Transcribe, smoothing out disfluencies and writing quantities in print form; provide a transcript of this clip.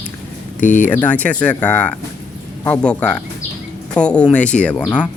ဒီအသံချဲ့စက်ကအောက်ဘောက်က4 ohm ပဲရှိတယ်ပေါ့နော်။